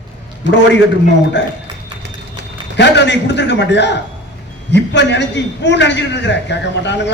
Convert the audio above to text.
முட ஓடி கேட்டுருமா உன்கிட்ட? கேட்டா நீ கொடுத்துருக்க மாட்டியா? இப்ப நினைச்சு இப்பவும் நினைச்சுக்கிட்டு இருக்கிற, கேட்க மாட்டானுங்களா?